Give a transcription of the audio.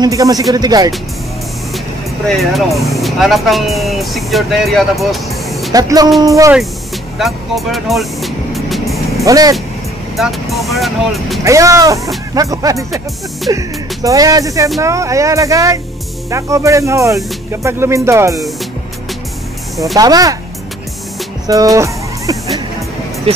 Hindi ka man security guard? Siyempre, ano, hanap ng secured na area tapos Tatlong word. Duck, cover and hold. Ulit. Duck, cover and hold. Ayo! Nakuha ni sir. So ayan si sir, no? Ayan na guys. Duck, cover and hold kapag lumindol. So tama. So si